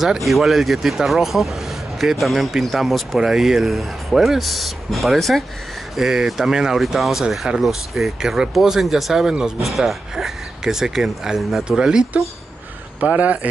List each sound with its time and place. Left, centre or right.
0.0 s speech: centre
13.0 s speech: right